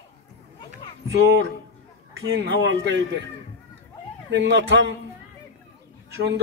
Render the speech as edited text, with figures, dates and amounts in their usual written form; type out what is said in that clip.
Зор, кыйын абалда эди. Менин атам ошондо.